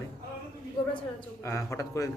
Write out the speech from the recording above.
গোবরাছড়া চৌকি। হঠাৎ করে।